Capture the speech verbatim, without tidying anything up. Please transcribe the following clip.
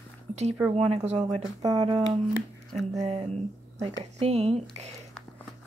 Deeper one, it goes all the way to the bottom, and then like I think